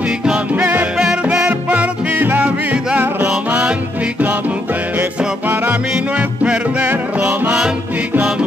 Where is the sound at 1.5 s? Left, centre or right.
Right.